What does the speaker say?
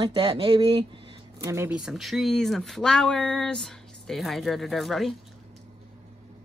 Like that maybe. And maybe some trees and flowers. Stay hydrated, everybody.